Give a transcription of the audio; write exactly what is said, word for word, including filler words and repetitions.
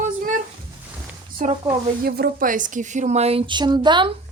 Розмір. сороковий європейський, фірма H енд M.